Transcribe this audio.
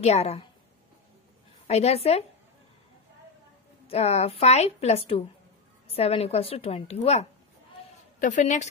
11, इधर से 5 + 2 7 = 20 हुआ। तो फिर नेक्स्ट।